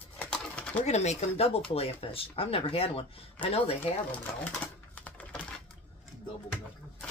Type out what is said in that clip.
We're going to make them double Filet-O-Fish. I've never had one. I know they have them, though. Double decker.